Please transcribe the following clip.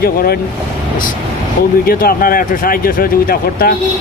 করইন, অউ ভিডিওত আপনারা একটু সাহায্য সহযোগিতা করতা।